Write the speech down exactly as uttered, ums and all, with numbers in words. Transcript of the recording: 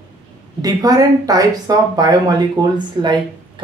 Different types of biomolecules like